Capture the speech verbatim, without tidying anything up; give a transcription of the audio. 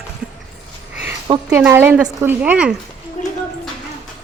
ಹೋಗ್ತೀಯ ನಾಳೆಯಿಂದ ಸ್ಕೂಲ್ಗೆ?